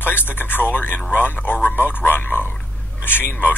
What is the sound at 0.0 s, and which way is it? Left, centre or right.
A man's voice, left.